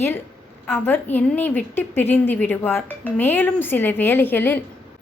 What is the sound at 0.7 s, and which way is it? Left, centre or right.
A woman's voice, centre.